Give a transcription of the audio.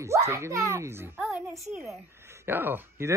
Take it easy. Oh, I didn't see you there. Yo, you did?